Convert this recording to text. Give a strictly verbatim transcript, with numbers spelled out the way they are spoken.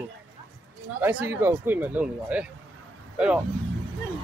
တိုင်းစီးဘက်ကိုကွေ့မဲ့လုပ်နေပါတယ်။အဲ့တော့။